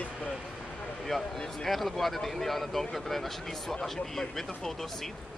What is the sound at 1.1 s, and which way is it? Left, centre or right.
Speech, centre.